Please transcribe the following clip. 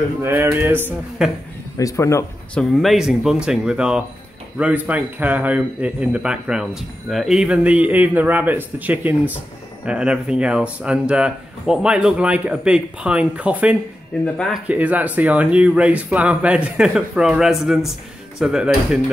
There he is. He's putting up some amazing bunting with our Rosebank Care Home in the background. Even the rabbits, the chickens, and everything else. And what might look like a big pine coffin in the back is actually our new raised flower bed for our residents, so that they can